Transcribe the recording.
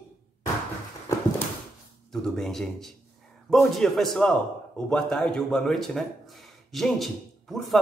Tudo bem, gente? Bom dia, pessoal! Ou boa tarde, ou boa noite, né? Gente, por favor.